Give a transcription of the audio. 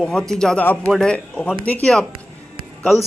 बहुत ही ज़्यादा अपवर्ड है। और देखिए आप कल।